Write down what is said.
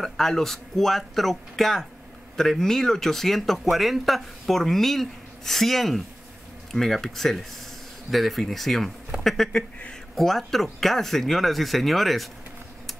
A los 4K, 3840 por 1100 megapíxeles de definición. 4K, señoras y señores.